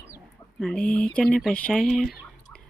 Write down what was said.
Mam li coj nej pais saib.